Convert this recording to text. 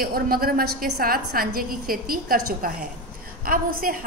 और मगरमच्छ के साथ सांजे की खेती कर चुका है। अब उसे।